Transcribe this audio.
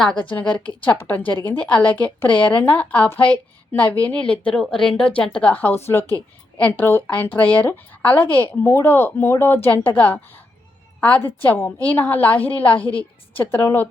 నాగార్జున గారికి చెప్పడం జరిగింది. అలాగే ప్రేరణ, అభయ్, నవీన్ వీళ్ళిద్దరూ రెండో జంటగా హౌస్లోకి ఎంటర్ అయ్యారు. అలాగే మూడో జంటగా ఆదిత్య ఓం, ఈయన లాహిరి లాహిరి చిత్రంలో.